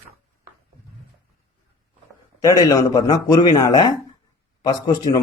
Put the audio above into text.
Third இயரில் வந்து பார்த்தீங்கன்னா குருவினால ஃபஸ்ட் கொஸ்டின்.